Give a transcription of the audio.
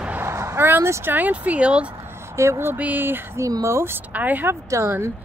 Around this giant field, it will be the most I have done.